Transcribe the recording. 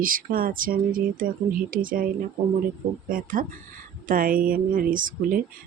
রিক্সা আছে, আমি যেহেতু এখন হেঁটে যাই না, কোমরে খুব ব্যথা, তাই আমি আর স্কুলে।